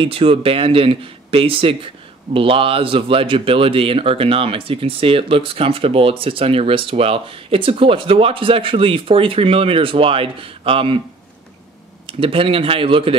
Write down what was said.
To abandon basic laws of legibility and ergonomics. You can see it looks comfortable, it sits on your wrist well. It's a cool watch. The watch is actually 43 millimeters wide. Depending on how you look at it,